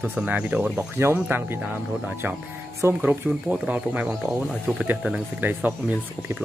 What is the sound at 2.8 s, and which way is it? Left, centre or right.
Speech, right.